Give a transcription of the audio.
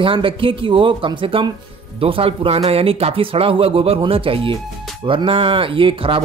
ध्यान रखिए कि वो कम से कम 2 साल पुराना यानी काफ़ी सड़ा हुआ गोबर होना चाहिए, वरना ये खराब।